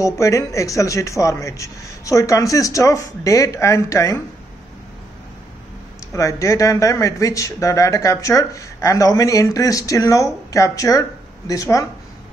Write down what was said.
Opened in Excel sheet format. So it consists of date and time, right? Date and time at which the data captured and how many entries till now captured, this one.